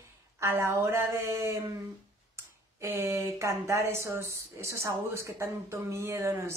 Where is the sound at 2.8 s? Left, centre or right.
Right.